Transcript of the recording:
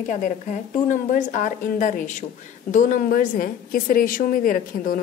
क्या दे रखा है, two numbers are in the ratio, दो नंबर्स हैं, किस रेशियो में दे रखे हैं दोनों।